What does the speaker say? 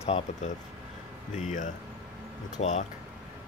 Top of the clock.